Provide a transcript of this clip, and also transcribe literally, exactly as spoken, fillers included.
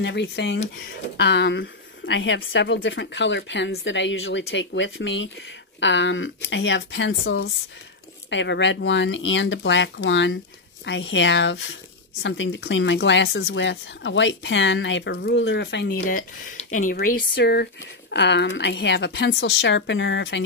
And everything. Um, I have several different color pens that I usually take with me. Um, I have pencils. I have a red one and a black one. I have something to clean my glasses with, a white pen. I have a ruler if I need it, an eraser. Um, I have a pencil sharpener if I